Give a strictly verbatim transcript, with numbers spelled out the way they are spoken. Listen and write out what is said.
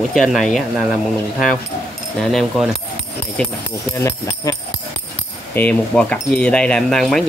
Ở trên này á, là là một lùng thao nè anh em coi nè, này chân đặt ruột nha anh em, đặt ha. Thì một bò cặp gì đây là em đang bán.